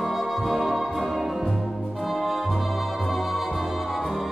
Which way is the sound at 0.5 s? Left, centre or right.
Centre.